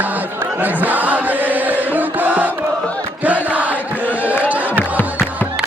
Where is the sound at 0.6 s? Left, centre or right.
Right.